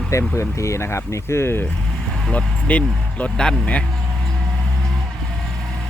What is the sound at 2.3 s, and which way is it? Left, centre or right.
Speech, left.